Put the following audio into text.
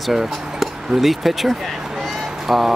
As a relief pitcher.